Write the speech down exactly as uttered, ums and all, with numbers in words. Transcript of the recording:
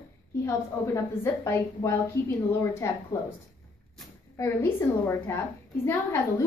He helps open up the zip by while keeping the lower tab closed. By releasing the lower tab, he now has a loose